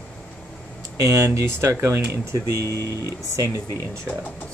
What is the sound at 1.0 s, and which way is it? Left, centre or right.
Speech, right.